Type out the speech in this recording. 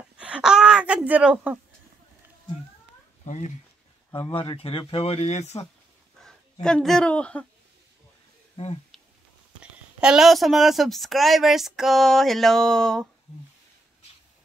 Ah, 간지러워. 동일이 엄마를 괴롭혀버리겠어. 간지러워. Hello sa mga subscribers ko. Hello.